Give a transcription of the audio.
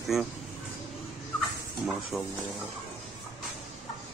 हैं माशाअल्लाह।